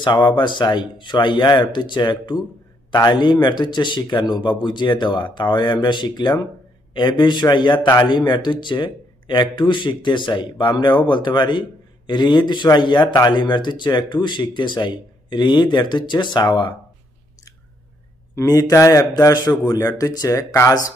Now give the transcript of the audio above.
চাওয়া বা চাই, সোয়াইয়া অর্থ হচ্ছে একটু, তালিম অর্থ হচ্ছে শিখানো বা বুঝিয়ে দেওয়া। তাহলে আমরা শিখলাম এবি সোয়াইয়া তালিম অর্থ হচ্ছে একটু শিখতে চাই, বা আমরাও বলতে পারি রিদ সোয়াইয়া তালিম অর্থ হচ্ছে একটু শিখতে চাই। রিদ অর্থ হচ্ছে চাওয়া। মিতা এবদা সগুল অর্থ হচ্ছে কাজ।